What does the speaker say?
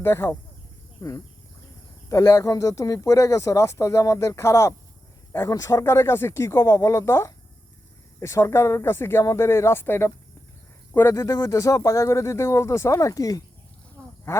দেখাও। তাহলে এখন যে তুমি পড়ে গেছো, রাস্তা যে আমাদের খারাপ, এখন সরকারের কাছে কি কবা বলো তো? এই সরকারের কাছে কি আমাদের এই রাস্তা এটা করে দিতে কইতেছ, পাকা করে দিতে বলতেছ নাকি? হ্যাঁ।